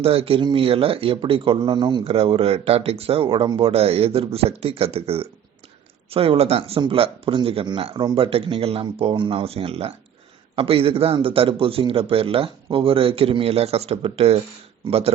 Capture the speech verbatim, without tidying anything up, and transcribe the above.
கிருமிகளை எப்படி கொல்லணுங்கிற ஒரு டாட்டிக்ஸை உடம்போட எதிர்ப்பு சக்தி கற்றுக்குது. ஸோ இவ்வளோ தான், சிம்பிளாக புரிஞ்சுக்கணும், ரொம்ப டெக்னிக்கல்லாம் போகணுன்னு அவசியம் இல்லை. அப்போ இதுக்கு தான் அந்த தடுப்பூசிங்கிற பேரில் ஒவ்வொரு கிருமிகளை கஷ்டப்பட்டு பத்திர.